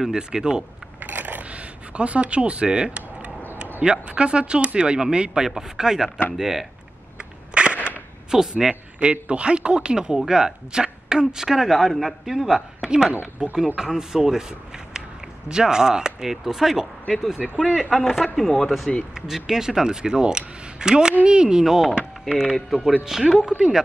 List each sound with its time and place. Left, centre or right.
0.1 s speech: centre
0.9 s a sound: right
3.8 s speech: centre
7.5 s cap gun: right
8.3 s speech: centre
9.0 s speech: right; by 17.4 s centre
17.4 s speech: centre
18.2 s speech: centre